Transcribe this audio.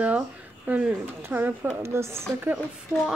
And trying to put the second floor.